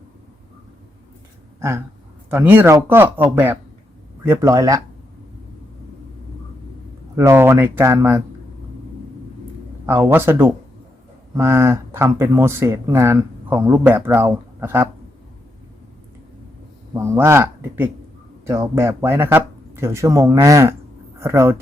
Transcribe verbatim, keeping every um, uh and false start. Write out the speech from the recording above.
อ่าตอนนี้เราก็ออกแบบ เรียบร้อยแล้ว รอในการมา เอาวัสดุ มาทำเป็นโมเสสงานของรูปแบบเรานะครับ หวังว่าเด็กๆจะออกแบบไว้นะครับ เดี๋ยวชั่วโมงหน้า เรา